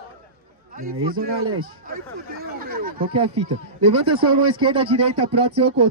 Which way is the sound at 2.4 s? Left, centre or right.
Right.